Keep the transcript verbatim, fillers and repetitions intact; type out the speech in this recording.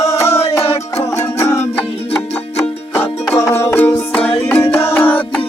এখন আমি হাত পাও সাইরা।